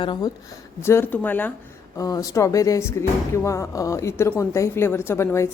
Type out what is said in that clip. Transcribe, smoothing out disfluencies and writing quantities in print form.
आहोत. जर तुम्हाला strawberry ice cream किंवा इतर कोणत्याही फ्लेवरचं बनवायचं.